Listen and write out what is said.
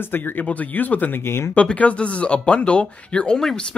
That you're able to use within the game, but because this is a bundle, you're only